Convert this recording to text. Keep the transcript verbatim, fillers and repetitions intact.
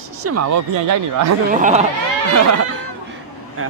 ရှစ်မှာပေါ့ ဘီယန်ရိုက်နေပါ။ အဲ